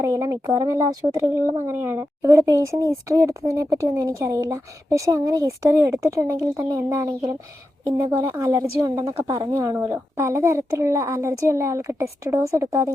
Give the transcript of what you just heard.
അറിയില്ല, മിക്കവാറും എല്ലാ ആശുപത്രികളിലും അങ്ങനെയാണ്. ഇവിടെ പേഷ്യൻ്റ് ഹിസ്റ്ററി എടുത്തതിനെ പറ്റിയൊന്നും എനിക്കറിയില്ല. പക്ഷേ അങ്ങനെ ഹിസ്റ്ററി എടുത്തിട്ടുണ്ടെങ്കിൽ തന്നെ എന്താണെങ്കിലും ഇന്നപോലെ അലർജി ഉണ്ടെന്നൊക്കെ പറഞ്ഞു കാണുമല്ലോ. പലതരത്തിലുള്ള അലർജിയുള്ള ആൾക്ക് ടെസ്റ്റ് ഡോസ് എടുക്കാതെ.